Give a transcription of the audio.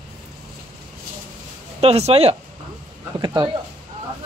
Tu sesuai ya? Apa kata?